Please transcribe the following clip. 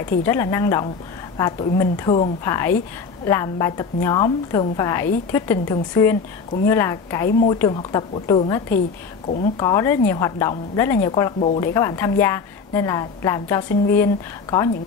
Thì rất là năng động và tụi mình thường phải làm bài tập nhóm, thường phải thuyết trình thường xuyên, cũng như là cái môi trường học tập của trường á, thì cũng có rất nhiều hoạt động, rất là nhiều câu lạc bộ để các bạn tham gia, nên là làm cho sinh viên có những.